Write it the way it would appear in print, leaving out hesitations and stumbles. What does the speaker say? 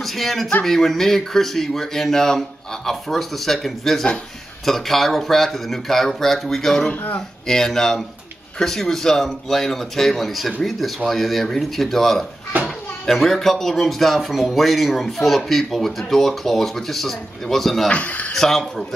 Was handed to me when me and Chrissy were in our first or second visit to the chiropractor, the new chiropractor we go to. And Chrissy was laying on the table, and he said, "Read this while you're there. Read it to your daughter." And we're a couple of rooms down from a waiting room full of people with the door closed, but just it wasn't soundproof.